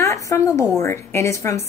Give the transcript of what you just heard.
Not from the Lord and is from